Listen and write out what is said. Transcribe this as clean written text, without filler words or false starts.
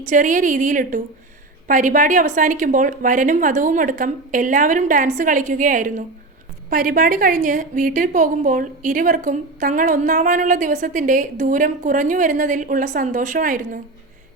ചെറിയ രീതിയിലിട്ടു. പരിപാടി അവസാനിക്കുമ്പോൾ വരനും വധുവുമടക്കം എല്ലാവരും ഡാൻസ് കളിക്കുകയായിരുന്നു. പരിപാടി കഴിഞ്ഞ് വീട്ടിൽ പോകുമ്പോൾ ഇരുവർക്കും തങ്ങൾ ഒന്നാവാനുള്ള ദിവസത്തിന്റെ ദൂരം കുറഞ്ഞു വരുന്നതിൽ ഉള്ള സന്തോഷമായിരുന്നു.